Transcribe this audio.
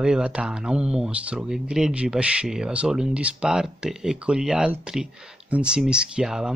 Aveva tana un mostro che greggi pasceva, solo in disparte e con gli altri non si mischiava.